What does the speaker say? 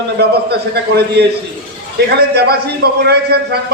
ব্যবস্থা সেটা করে দিয়েছি। এখানে দেবাশিস বাবু রয়েছেন।